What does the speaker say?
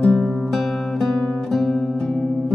(no speech)